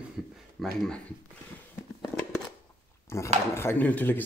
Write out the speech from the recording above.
Dan ga ik nu natuurlijk iets.